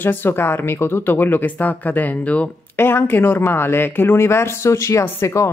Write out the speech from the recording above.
Processo karmico, tutto quello che sta accadendo, è anche normale che l'universo ci assecondi.